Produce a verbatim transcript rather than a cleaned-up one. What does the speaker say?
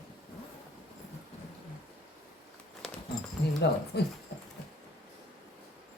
ആ, ഇനി ഇവിടെ.